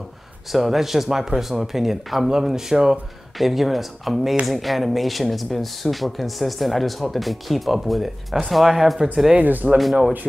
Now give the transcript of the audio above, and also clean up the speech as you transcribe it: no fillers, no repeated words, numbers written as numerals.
So that's just my personal opinion. I'm loving the show. They've given us amazing animation. It's been super consistent. I just hope that they keep up with it. That's all I have for today. Just let me know what you